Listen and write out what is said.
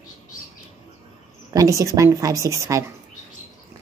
26.565।